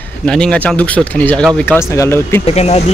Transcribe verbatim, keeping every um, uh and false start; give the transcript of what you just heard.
नानी ngachang duk sot khani jaga Vikas Nagar lo pin. Lekin adi।